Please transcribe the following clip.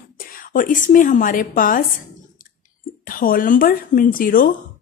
और इसमें हमारे पास whole number mean 0।